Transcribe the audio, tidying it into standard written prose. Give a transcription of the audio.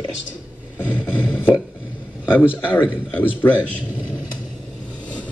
But I was arrogant. I was brash.